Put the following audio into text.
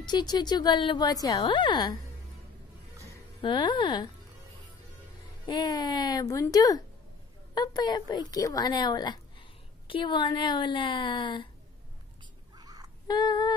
छु छु गरेर बस्या हो। ए भुन्टु, अपै अपै के बनायो होला, के बनायो होला?